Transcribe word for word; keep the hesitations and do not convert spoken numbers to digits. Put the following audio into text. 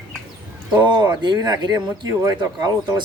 તો દેવીના ઘરે મૂક્યું હોય તો કાળું તળ.